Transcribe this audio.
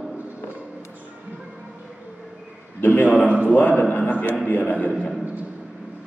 Demi orang tua dan anak yang dia lahirkan.